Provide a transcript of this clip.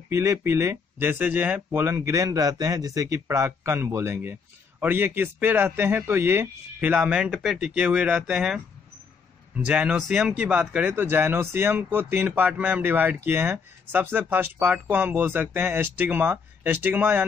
पीले पीले जैसे जो है पोलन ग्रेन रहते हैं, जिसे कि परागकण बोलेंगे। और ये किस पे रहते हैं, तो ये फिलामेंट पे टिके हुए रहते हैं। जाइनोसियम की बात करें तो जाइनोसियम को तीन पार्ट में हम डिवाइड किए हैं। सबसे फर्स्ट पार्ट को हम बोल सकते हैं स्टिग्मा। स्टिग्मा।